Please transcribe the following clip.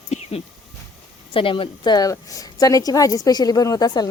चण्याची भाजी स्पेशली बनवत असाल.